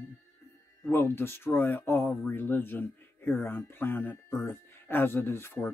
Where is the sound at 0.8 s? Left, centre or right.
Left.